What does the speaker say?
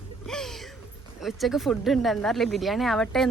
ഉച്ചക്ക് ഫുഡ് ഉണ്ട്, എന്താ അറിയില്ല, ബിരിയാണി ആവട്ടെ.